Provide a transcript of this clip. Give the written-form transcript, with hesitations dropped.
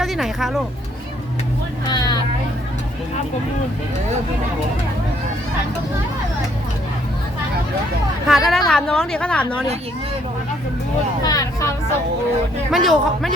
ยวที่ไหนคะลูก หาดอะไรถามน้องดิเขาถามน้องดิ หาดคำสมบูรณ์ มันอยู่